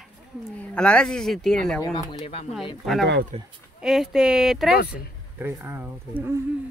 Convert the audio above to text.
A la vez sí, tírele a uno. ¿Cuánto va usted? 3. 3, ah, otro.